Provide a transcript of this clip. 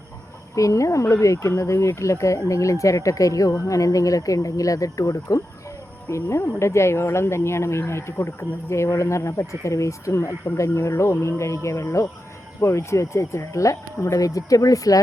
പിന്നെ നമ്മൾ ഉപയോഗിക്കുന്നത് വീട്ടിലൊക്കെ എന്തെങ്കിലും ചിരട്ടക്കരിയോ അങ്ങനെ എന്തെങ്കിലുമൊക്കെ ഉണ്ടെങ്കിൽ അതിട്ട് കൊടുക്കും. പിന്നെ നമ്മുടെ ജൈവവളം തന്നെയാണ് മെയിനായിട്ട് കൊടുക്കുന്നത്. ജൈവവളം എന്ന് പറഞ്ഞാൽ പച്ചക്കറി വേസ്റ്റും അല്പം കഞ്ഞിവെള്ളമോ മീൻ കഴുകിയ വെള്ളമോ ഒഴിച്ച് വെച്ചിട്ടുള്ള നമ്മുടെ വെജിറ്റബിൾ.